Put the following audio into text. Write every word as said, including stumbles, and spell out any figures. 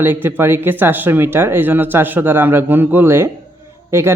লিখতে পারি কি চারশো মিটার। এই জন্য চারশো দ্বারা আমরা গুণ করলে এখানে।